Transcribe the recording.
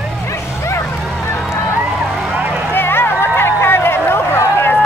Yeah, I don't know what kind of car that new girl has.